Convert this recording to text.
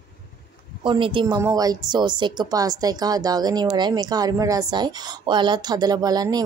ඔන්න ඉතින් මම වයිට් සෝස් එක්ක පාස්තා එක හදාගෙන ඉවරයි. මේක හරිම රසයි. ඔයාලත් හදලා බලන්න.